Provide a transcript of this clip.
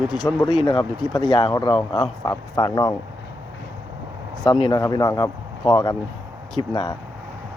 อยู่ที่ชลบุรีนะครับ อยู่ที่พัทยาของเราเอาฝากน้อง ซ้ำนี่นะครับพี่น้องครับพอกันคลิปหน้า